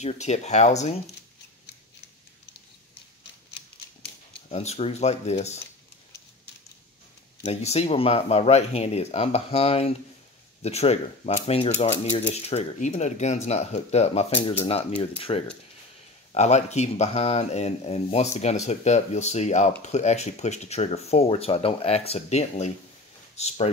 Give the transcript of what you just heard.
Your tip housing unscrews like this. Now you see where my right hand is. I'm behind the trigger. My fingers aren't near this trigger. Even though the gun's not hooked up, my fingers are not near the trigger. I like to keep them behind, and once the gun is hooked up, you'll see I'll actually push the trigger forward so I don't accidentally spray.